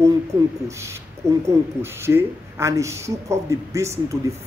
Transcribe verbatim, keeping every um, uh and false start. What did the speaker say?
Ohunkóhun kò ohunkóhun kò ṣe é. And he shook off the beast into the.